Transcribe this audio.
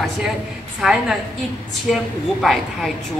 先才能1500泰铢。